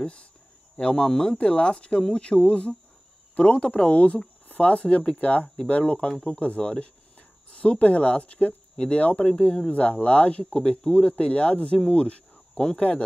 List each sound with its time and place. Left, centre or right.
0.0 s speech: left
9.3 s speech: left
9.7 s speech: left
11.1 s speech: left